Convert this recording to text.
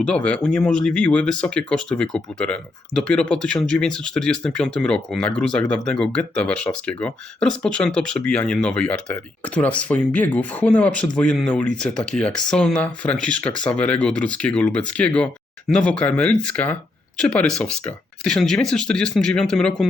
Budowę uniemożliwiły wysokie koszty wykupu terenów. Dopiero po 1945 roku na gruzach dawnego getta warszawskiego rozpoczęto przebijanie nowej arterii, która w swoim biegu wchłonęła przedwojenne ulice takie jak Solna, Franciszka Ksawerego Druckiego-Lubeckiego, Nowokarmelicka czy Parysowska. W 1949 roku.